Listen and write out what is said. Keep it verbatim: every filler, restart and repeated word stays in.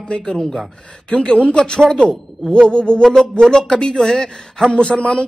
नहीं करूंगा, क्योंकि उनको छोड़ दो। वो वो वो, वो लोग वो लोग कभी जो है हम मुसलमानों।